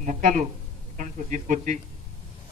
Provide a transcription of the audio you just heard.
మొక్కలు ఎక్కడి నుంచో తీసుకొచ్చి.